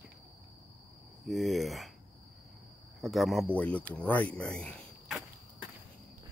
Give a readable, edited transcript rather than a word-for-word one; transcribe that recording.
Yeah. I got my boy looking right, man.